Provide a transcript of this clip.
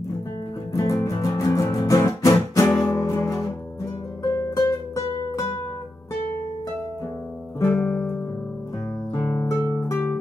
(no speech)